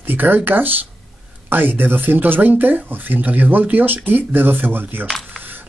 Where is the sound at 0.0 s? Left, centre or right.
Right.